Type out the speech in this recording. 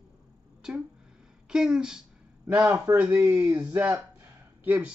2. Kings. Now for the Zep Gibbs.